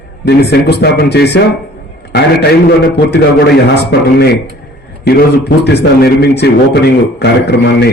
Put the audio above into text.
దీన్ని శంకుస్థాపన చేశాం. ఆయన టైంలోనే పూర్తిగా కూడా ఈ హాస్పిటల్ని ఈరోజు పూర్తి స్థాయి నిర్మించి ఓపెనింగ్ కార్యక్రమాన్ని.